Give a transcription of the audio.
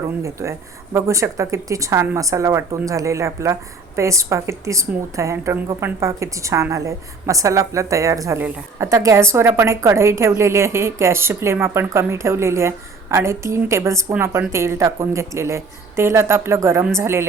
करून घेतो आहे. बघू शकता किती छान मसाला वाटून झालेला आहे आपला. पेस्ट पहा किती स्मूथ आहे आणि रंग पण पहा किती छान आला आहे. मसाला आपला तयार झालेला आहे. आता गॅसवर आपण एक कढई ठेवलेली आहे. गॅसची फ्लेम आपण कमी ठेवलेली आहे आणि 3 टेबलस्पून आपण तेल टाकून घेतलेले आहे. तेल आता आपलं गरम झालेलं.